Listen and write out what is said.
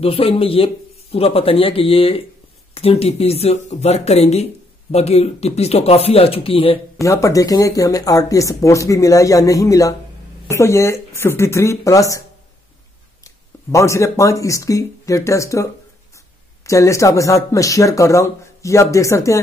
दोस्तों इनमें ये पूरा पता नहीं है कि ये कितनी टीपीज वर्क करेंगी, बाकी टीपीज तो काफी आ चुकी हैं। यहाँ पर देखेंगे कि हमें RTA supports भी मिला है या नहीं मिला। दोस्तों ये 53 प्लस 52.5 ईस्ट की latest channel list आपके साथ मैं शेयर कर रहा हूं, ये आप देख सकते हैं।